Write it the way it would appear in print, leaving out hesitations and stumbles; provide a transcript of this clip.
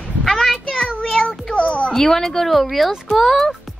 I want to go to a real school. You want to go to a real school?